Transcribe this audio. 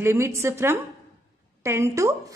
Limits from 10 to